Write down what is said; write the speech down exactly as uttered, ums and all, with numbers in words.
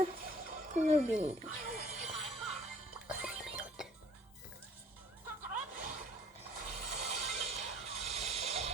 Lubię nie bić. Dwie minuty.